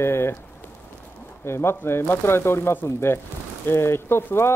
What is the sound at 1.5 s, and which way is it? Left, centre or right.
Speech, left.